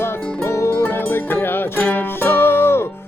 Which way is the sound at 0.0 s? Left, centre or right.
Left.